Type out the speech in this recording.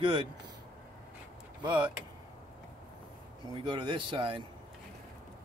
Good, but when we go to this side,